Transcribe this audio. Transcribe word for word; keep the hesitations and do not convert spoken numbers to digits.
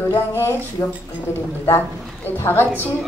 노량의 주역분들입니다. 네, 다 같이.